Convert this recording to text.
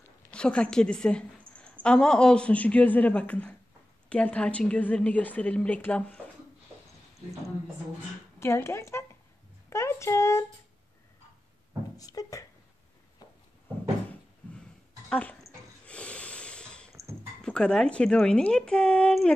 Sokak kedisi. Ama olsun, şu gözlere bakın. Gel Tarçın, gözlerini gösterelim reklam. Reklam yüzü oldu. Gel gel gel. Tarçın. Ştık. Al. Bu kadar kedi oyunu yeter.